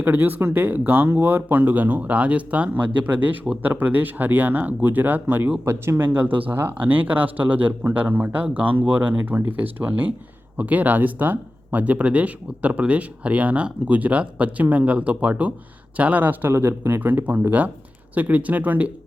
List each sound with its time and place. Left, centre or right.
0.0 s speech: right
16.5 s speech: right